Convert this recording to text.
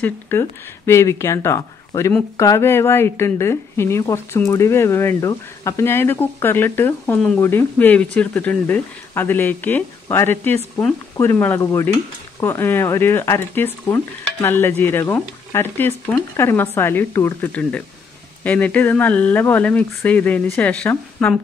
ഇട്ട് വേവിക്കാം കേട്ടോ. ഒരു മുക്കാൽ വേവായിട്ടുണ്ട്, ഇനി കുറച്ചും കൂടി വേവ് വേണ്ടു. അപ്പം ഞാൻ ഇത് കുക്കറിലിട്ട് ഒന്നും കൂടി വേവിച്ചെടുത്തിട്ടുണ്ട്. അതിലേക്ക് അര ടീസ്പൂൺ കുരുമുളക് പൊടിയും ഒരു അര ടീസ്പൂൺ നല്ല ജീരകവും അര ടീസ്പൂൺ കറി മസാലയും ഇട്ട് കൊടുത്തിട്ടുണ്ട്. എന്നിട്ട് ഇത് നല്ലപോലെ മിക്സ് ചെയ്തതിന് ശേഷം നമുക്ക്